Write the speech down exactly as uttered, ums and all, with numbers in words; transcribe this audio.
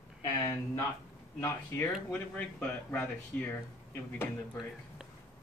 And not, not here would it break, but rather here it would begin to break.